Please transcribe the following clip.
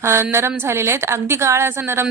नरम झालेले आहेत. अगदी गाळ असं नरम.